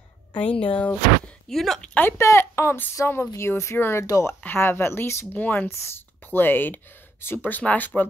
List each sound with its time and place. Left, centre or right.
0.4 s speech: left
1.5 s a woman's voice: centre
2.0 s speech: left
5.3 s speech: left